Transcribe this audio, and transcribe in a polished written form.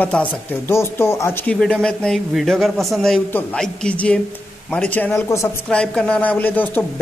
बता सकते हो। दोस्तों आज की वीडियो में इतना ही। वीडियो अगर पसंद आई तो लाइक कीजिए, हमारे चैनल को सब्सक्राइब करना ना भूले दोस्तों।